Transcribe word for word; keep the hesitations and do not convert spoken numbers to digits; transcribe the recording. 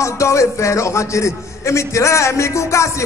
Dɔwe fɛ ɖɔ hã tse ɖe emi tɛlɛ mi kú kasi.